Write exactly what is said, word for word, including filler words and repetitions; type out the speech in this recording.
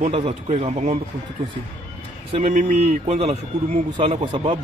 Bonda za Chuka Igambang'ombe constituency. Niseme mimi kwanza nashukuru Mungu sana kwa sababu.